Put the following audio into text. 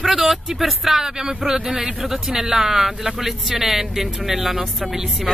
Prodotti per strada, abbiamo i prodotti della collezione dentro nella nostra bellissima.